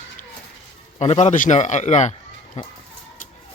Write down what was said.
অনেক পারা দিস না।